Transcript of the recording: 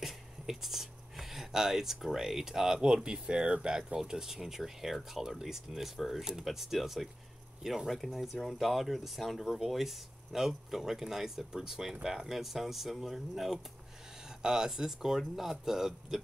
It's great. Well, to be fair, Batgirl just changed her hair color, at least in this version, but still, it's like, you don't recognize your own daughter, the sound of her voice? Nope. Don't recognize that Bruce Wayne and Batman sound similar? Nope. So this Gordon, not the